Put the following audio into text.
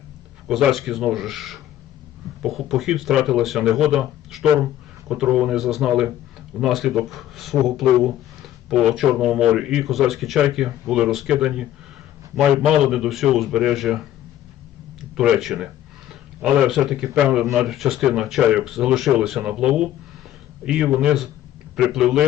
В козацький знову ж похід втратилася негода, шторм, котрого вони зазнали внаслідок свого впливу по Чорному морю, і козацькі чайки були розкидані мало не до всього узбережжя Туреччини. Але все-таки певна частина чайок залишилася на плаву, і вони припливли.